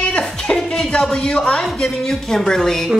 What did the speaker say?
Of KKW, I'm giving you Kimberly.